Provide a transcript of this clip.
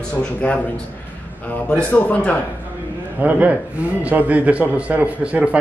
Social gatherings, but it's still a fun time. Okay. So there's also certified.